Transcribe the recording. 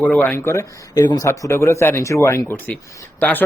করে ওয়ারিং করে, এরকম 7 ফুটা করে 4 ইঞ্চির ওয়ারিং করছি। তো আসলে।